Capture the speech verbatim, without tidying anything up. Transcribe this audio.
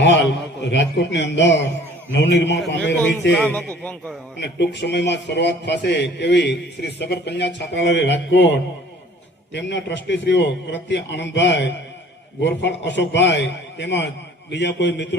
હાલ રાજકોટની અંદર નવનિર્માણ પામી રહી છે અને ટૂંક સમયમાં શરૂઆત થશે એવી શ્રી સગર કન્યા છાત્રાલય રાજકોટ, તેમના ટ્રસ્ટીશ્રીઓ કૃત્ય આનંદભાઈ, ગોરફળ અશોકભાઈ તેમજ બીજા કોઈ મિત્રો.